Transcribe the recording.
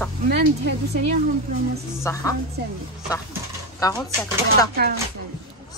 Même هادو ثاني راهم promotion. صح، 45 الوحدة. 45.